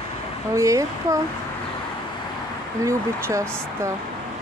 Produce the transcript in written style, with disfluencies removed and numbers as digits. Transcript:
Lijepa, ljubičasta.